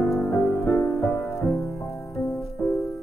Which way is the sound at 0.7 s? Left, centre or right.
Left.